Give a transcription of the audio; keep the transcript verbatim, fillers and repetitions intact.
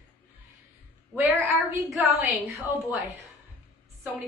Where are we going? Oh boy, so many.